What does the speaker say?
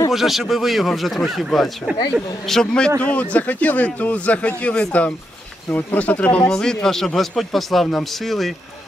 Боже, щоб ви його вже трохи бачили. Щоб ми тут, захотіли тут, захотіли там. Ну, от просто треба молитва, щоб Господь послав нам сили.